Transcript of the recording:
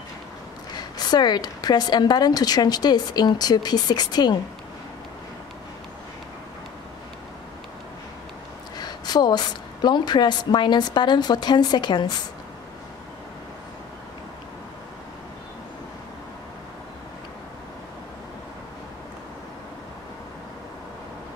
Third, press M button to change this into P16. Fourth, long press minus button for 10 seconds.